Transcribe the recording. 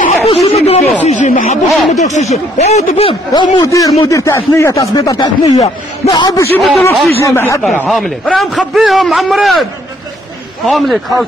حبوش يمدوا الأكسجين، ما حبوش يمدوا الأكسجين. هو طبيب، هو مدير تاع ثنيه، تاع سبيطار تاع ثنيه، ما حبوش يمدوا الأكسجين، ما حبوش. هاملك. راه مخبيهم معمرين. هاملك.